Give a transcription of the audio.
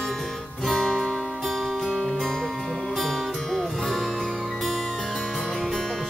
この前の豪雨で。